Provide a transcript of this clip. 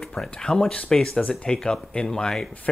How much space does it take up in my